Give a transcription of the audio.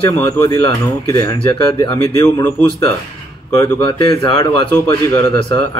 म्हत्व दिलां न्हू कितें, आनी जेका आमी देव म्हणून पुजता, कळ्ळें तुका, तें झाड वाचोवपाची गरज आसा.